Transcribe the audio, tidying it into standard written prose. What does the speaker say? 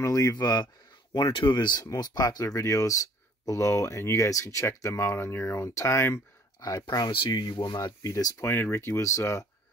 I'm going to leave one or two of his most popular videos below, and you guys can check them out on your own time. I promise you, you will not be disappointed. Ricky was